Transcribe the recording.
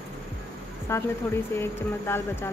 साथ में थोड़ी सी 1 चम्मच दाल बचा।